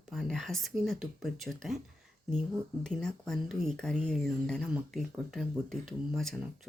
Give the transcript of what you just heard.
ಅಂದರೆ ಹಸುವಿನ ತುಪ್ಪದ ಜೊತೆ ನೀವು ದಿನಕ್ಕೊಂದು ಈ ಕರಿ ಎಳ್ಳುಂಡೆನ ಮಕ್ಳಿಗೆ ಕೊಟ್ಟರೆ ಬುದ್ಧಿ ತುಂಬ ಚೆನ್ನಾಗಿ.